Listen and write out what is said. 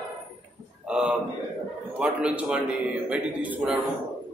వాటిలోంచి వాడిని బయటికి తీసుకురావడం.